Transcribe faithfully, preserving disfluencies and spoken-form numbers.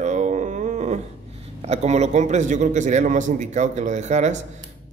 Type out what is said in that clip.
A como lo compres, yo creo que sería lo más indicado que lo dejaras.